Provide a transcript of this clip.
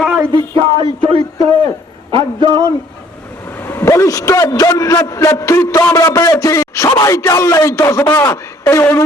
দীক্ষায় চরিত্রে একজন বলিষ্ঠ একজন নেতৃত্ব আমরা পেয়েছি। সবাইকে আল্লাহ এই জজবা, এই।